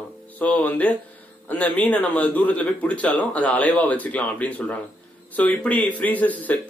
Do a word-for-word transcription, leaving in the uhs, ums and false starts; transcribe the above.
So வந்து அந்த மீனை நம்ம தூரத்துல போய் பிடிச்சாலும் அதை அலைவா வச்சுக்கலாம் அப்படின்னு சொல்றாங்க. ஸோ இப்படி ஃப்ரீசர்ஸ் செட்.